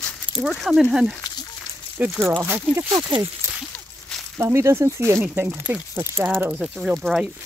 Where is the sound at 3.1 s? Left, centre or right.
Right.